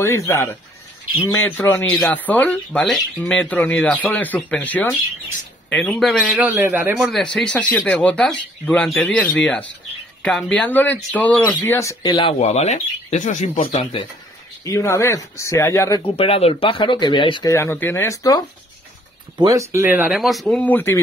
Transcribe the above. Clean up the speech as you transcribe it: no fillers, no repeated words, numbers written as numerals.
Podéis dar metronidazol, ¿vale? Metronidazol en suspensión. En un bebedero le daremos de 6 a 7 gotas durante 10 días, cambiándole todos los días el agua, ¿vale? Eso es importante. Y una vez se haya recuperado el pájaro, que veáis que ya no tiene esto, pues le daremos un multivitamínico.